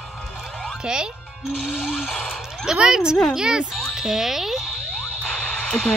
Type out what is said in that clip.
Okay. It worked! Yes! Okay. Okay.